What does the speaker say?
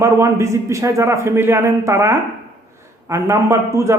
number 1, visit বিষয়ে যারা family আনেন তারা, আর নাম্বার 2, যারা